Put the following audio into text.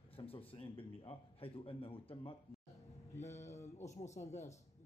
95%، حيث أنه تم L'osmose inverse.